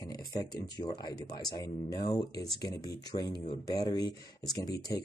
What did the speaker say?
An effect into your iDevice. I know it's going to be draining your battery, it's going to be take